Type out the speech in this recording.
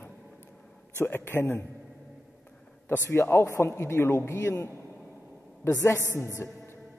Zu erkennen, dass wir auch von Ideologien besessen sind.